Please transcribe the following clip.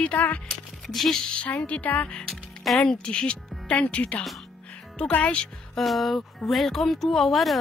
Theta, this is sin theta and this is tan theta. तो guys, welcome to our.